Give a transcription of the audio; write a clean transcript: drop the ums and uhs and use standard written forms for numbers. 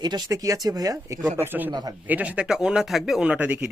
এটার সাথে কি আছে ভাইয়া? এই ক্রপ টপটার সাথে ওড়না থাকবে। এটার সাথে একটা ওড়না থাকবে, ওড়নাটা দেখিয়ে।